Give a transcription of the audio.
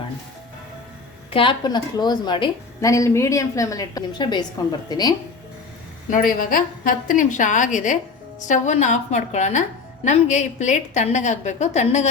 ಕ್ಯಾಪನ್ನು close ಮಾಡಿ ನಾನಿಲ್ಲಿ medium ಫ್ಲೇಮಲ್ಲಿ 8 ನಿಮಿಷ ಬೇಯಿಸ್ಕೊಂಡು ಬರ್ತೀನಿ. ನೋಡಿ, ಇವಾಗ 10 ನಿಮಿಷ ಆಗಿದೆ. ಸ್ಟವನ್ನು ಆಫ್ ಮಾಡ್ಕೊಳ್ಳೋಣ. ನಮಗೆ ಈ ಪ್ಲೇಟ್ ತಣ್ಣಗಾಗಬೇಕು. ತಣ್ಣಗ.